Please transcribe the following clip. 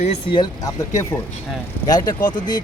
ACL আপনার K4। হ্যাঁ। গাড়িটা কত দিয়ে?